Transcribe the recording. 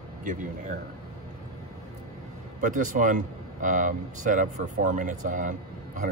give you an error. But this one set up for 4 minutes on,